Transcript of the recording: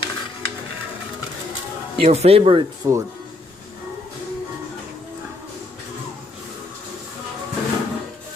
Your favorite food?